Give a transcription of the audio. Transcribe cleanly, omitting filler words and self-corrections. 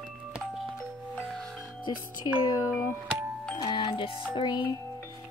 Disc 2 and disc 3.